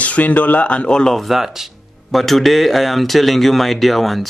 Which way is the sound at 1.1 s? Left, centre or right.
Centre.